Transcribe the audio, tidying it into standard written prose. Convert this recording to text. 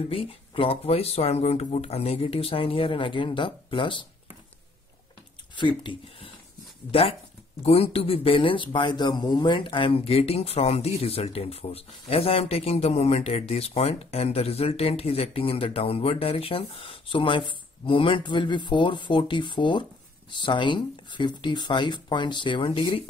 Be clockwise, so I am going to put a negative sign here and again the plus 50. That going to be balanced by the moment I am getting from the resultant force. As I am taking the moment at this point and the resultant is acting in the downward direction, so my moment will be 444 sine 55.7 degree.